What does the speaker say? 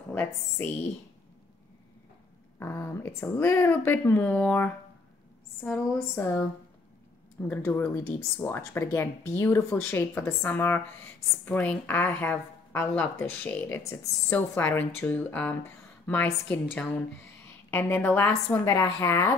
Let's see. It's a little bit more subtle, so I'm gonna do a really deep swatch. But again, beautiful shade for the summer, spring. I love this shade. It's so flattering to my skin tone. And then the last one that I have